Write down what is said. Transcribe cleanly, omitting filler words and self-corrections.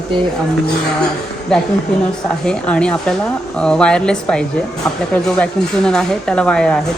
ते vacuum cleaners आहे आणि आपल्याला वायरलेस पाहिजे. आपल्याकडे जो व्हॅक्यूम क्लीनर आहे त्याला वायर आहे.